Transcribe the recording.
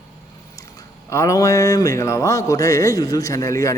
အားလုံးပဲမင်္ဂလာပါ။ကိုထက်ရဲ့ YouTube channel လေးကနေ။